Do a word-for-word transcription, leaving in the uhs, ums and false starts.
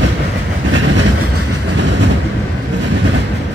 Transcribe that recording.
(no speech)